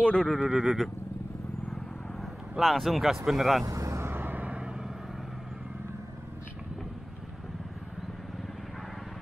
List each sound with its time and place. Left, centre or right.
0.0 s speech: centre
0.4 s speech: centre
2.6 s speech: centre
3.6 s vehicle: right
4.0 s vehicle: right; by 4.7 s centre